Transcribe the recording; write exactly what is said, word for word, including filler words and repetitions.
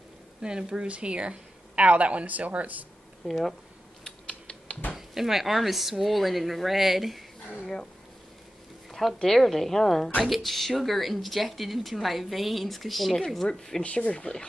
And then a bruise here. Ow, that one still hurts. Yep. And my arm is swollen and red. Yep. How dare they, huh? I get sugar injected into my veins because sugar And, it's and sugar's really